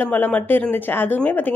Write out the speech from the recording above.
பழம் மட்டும் இருந்துச்சு. அதுவுமே பார்த்திங்கன்னா.